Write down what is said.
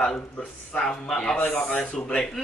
Bersama, apalagi kalau kalian subrek.